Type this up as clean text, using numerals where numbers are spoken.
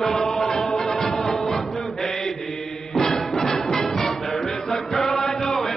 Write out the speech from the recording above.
Go to Haiti. There is a girl I know in